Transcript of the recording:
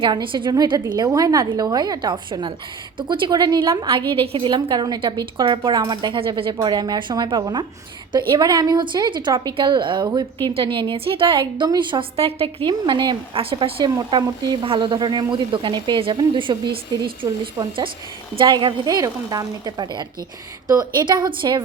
গার্নিশের জন্য এটা দিলেও হয়, না দিলেও হয়, এটা অপশনাল। তো কুচি করে নিলাম, আগেই রেখে দিলাম, কারণ এটা বিট করার পর আমার দেখা যাবে যে পরে আমি আর সময় পাবো না। তো এবারে আমি হচ্ছে যে ট্রপিক্যাল হুইপ ক্রিমটা নিয়ে নিয়েছি। এটা একদমই সস্তা একটা ক্রিম, মানে আশেপাশে মোটামুটি ভালো ধরনের মুদির দোকানে পেয়ে যাবেন, 220, 30, 40, 50 জায়গা ভেদে এরকম দাম নিতে পারে আর কি। তো এটা হচ্ছে।